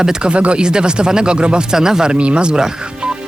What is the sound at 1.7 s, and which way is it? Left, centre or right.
Speech, centre.